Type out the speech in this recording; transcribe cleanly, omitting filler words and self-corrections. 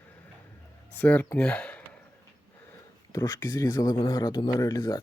Серпня. Трошки зрізали винограду на реалізацію.